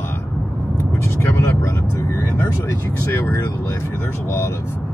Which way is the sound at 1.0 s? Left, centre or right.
Left.